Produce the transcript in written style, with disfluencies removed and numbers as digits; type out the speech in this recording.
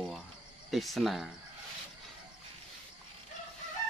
ទេសនា។